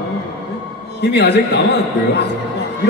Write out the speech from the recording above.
힘이 아직 남았는데요.